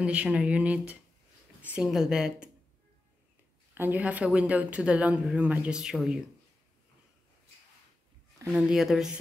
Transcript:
Conditioner unit, single bed, and you have a window to the laundry room I just showed you. And on the other